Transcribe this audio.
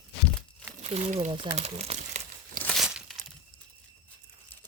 Nibo bazangu.